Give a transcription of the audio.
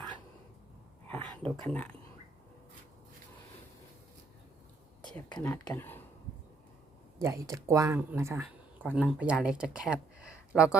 ค่ะดูขนาด เทียบขนาดกัน ใหญ่จะกว้างนะคะขวานนางพญาเล็กจะแคบ เราก็